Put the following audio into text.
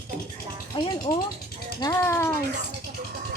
Ayan, oh. Guys.